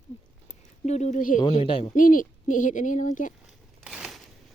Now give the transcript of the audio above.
ดูดูดูเห็ด โอ้นี่ได้ปะ นี่นี่นี่เห็ดอันนี้แล้วเมื่อกี้